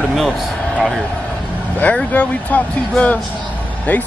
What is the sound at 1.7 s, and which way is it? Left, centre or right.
A man's voice, centre.